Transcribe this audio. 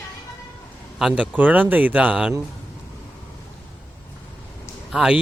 அந்த குழந்தைதான்.